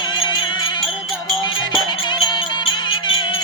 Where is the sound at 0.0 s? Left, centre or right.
Centre.